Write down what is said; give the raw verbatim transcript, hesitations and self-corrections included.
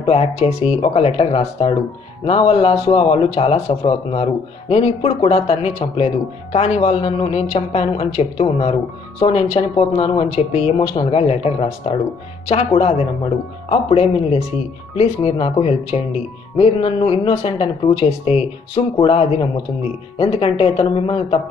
Act చేసి ఒక letter రాస్తాడు. నా వల్ల సువా వాళ్ళు చాలా సఫర్ అవుతున్నారు, నేను ఇప్పుడు కూడా తన్ని చంపలేదు, కానీ వాళ్ళు నన్ను నేను చంపాను అని చెప్తూ ఉన్నారు, సో నేను చనిపోతున్నాను అని చెప్పి ఎమోషనల్గా లెటర్ రాస్తాడు. చా కూడా అది నమ్మడు. అప్పుడే మిన్లేసి ప్లీజ్ మీరు నాకు హెల్ప్ చేయండి, మీరు నన్ను ఇన్నోసెంట్ అని ప్రూవ్ చేస్తే సుమ్ కూడా అది నమ్ముతుంది, ఎందుకంటే తను మిమ్మల్ని తప్ప.